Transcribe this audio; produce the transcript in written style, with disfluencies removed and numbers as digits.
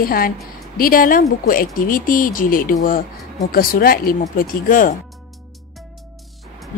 Di dalam buku aktiviti jilid 2, muka surat 53.